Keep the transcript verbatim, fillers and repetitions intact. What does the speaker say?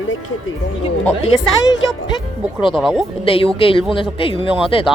블랙헤드 이런 거. 어, 이게 쌀겨팩 뭐 그러더라고. 근데 요게 일본에서 꽤 유명하대. 나.